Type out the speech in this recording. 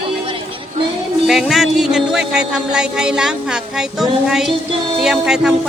แบ่งหน้าที่กันด้วยใครทำอะไรใครล้างผักใครต้มใครเตรียมใครทำ